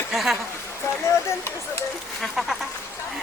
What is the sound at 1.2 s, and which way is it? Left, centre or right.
Speech, left.